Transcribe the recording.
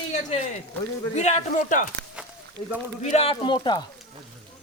গেছে। বিরাট মোটা, বিরাট মোটা।